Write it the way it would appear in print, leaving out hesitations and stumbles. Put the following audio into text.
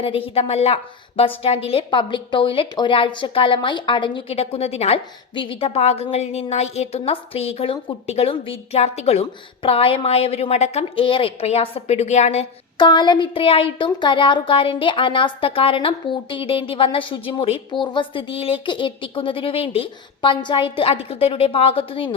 രഹിതമല്ല. Bus സ്റ്റാൻഡിലെ public toilet ഒരാഴ്ചക്കാലമായി അടഞ്ഞുകിടക്കുന്നതിനാൽ വിവിധ ഭാഗങ്ങളിൽ നിന്നായി എത്തുന്ന സ്ത്രീകളും കുട്ടികളും വിദ്യാർത്ഥികളും പ്രായമായവരുമടക്കം ഏറെ പ്രയാസപ്പെടുകയാണ്. കാലമിത്രയായിട്ടും കരാറുകാരന്റെ അനാസ്ഥ കാരണം പൂട്ടിയിടേണ്ടി വന്ന ശുചിമുറി പൂർവ്വസ്ഥിതിയിലേക്ക് എത്തിക്കുന്നതിനുവേണ്ടി പഞ്ചായത്ത് അധികൃതരുടെ ഭാഗത്തുനിന്നും.